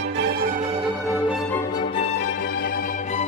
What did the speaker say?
(no speech)